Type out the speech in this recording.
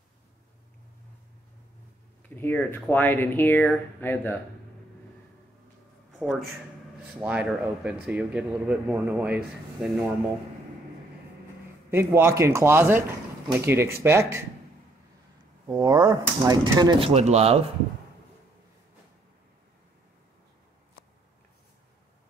You can hear it's quiet in here. I have the porch slider open, so you'll get a little bit more noise than normal. Big walk-in closet, like you'd expect, or like tenants would love.